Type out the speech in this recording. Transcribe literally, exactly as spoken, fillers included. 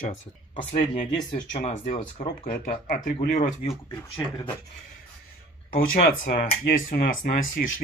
Последнее действие, что надо сделать с коробкой, это отрегулировать вилку переключения передач. Получается, есть у нас на оси.